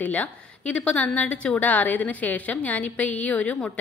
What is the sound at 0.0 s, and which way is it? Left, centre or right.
A woman's voice, left.